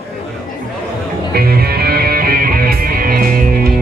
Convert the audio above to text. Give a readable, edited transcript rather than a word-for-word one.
(no speech)